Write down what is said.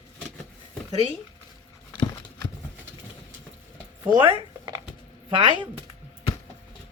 3, 4, 5.